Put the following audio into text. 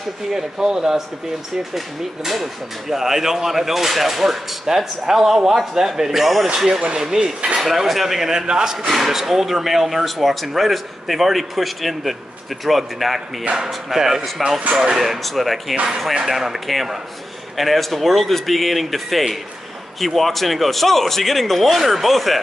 And a colonoscopy and see if they can meet in the middle somewhere. Yeah, I don't want to know if that works. That's hell, I'll watch that video. I want to see it when they meet. But I was having an endoscopy, and this older male nurse walks in right as they've already pushed in the drug to knock me out. And I've got this mouth guard in so that I can't clamp down on the camera. And as the world is beginning to fade, he walks in and goes, "So, is he getting the one or both ends?"